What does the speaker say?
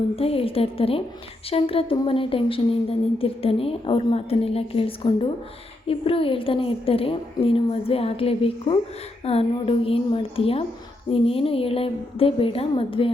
ಅಂತ ಹೇಳ್ತಾ ಇರ್ತಾರೆ. ಶಂಕರ ತುಂಬಾ ಟೆನ್ಷನಿಂದ ನಿಂತಿರ್ತಾನೆ. ಅವ್ರ ಮಾತನ್ನೆಲ್ಲ ಕೇಳಿಸ್ಕೊಂಡು ಇಬ್ಬರು ಹೇಳ್ತಾನೆ ಇರ್ತಾರೆ, ನೀನು ಮದುವೆ ಆಗಲೇಬೇಕು, ನೋಡು ಏನು ಮಾಡ್ತೀಯಾ, ನೀನೇನು ಹೇಳೋದೇ ಬೇಡ, ಮದುವೆ.